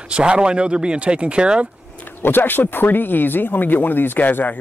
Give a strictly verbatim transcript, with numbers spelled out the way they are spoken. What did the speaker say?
So how do I know they're being taken care of? Well, it's actually pretty easy. Let me get one of these guys out here.